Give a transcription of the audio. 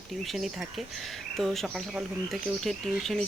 টিউশনই থাকে। তো সকাল সকাল ঘুম থেকে উঠে টিউশনি।